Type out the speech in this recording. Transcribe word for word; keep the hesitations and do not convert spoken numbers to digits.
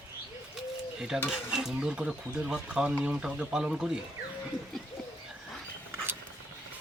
এটাকে সুন্দর করে খুদের ভাত খাওয়ার নিয়মটা ওকে পালন করি।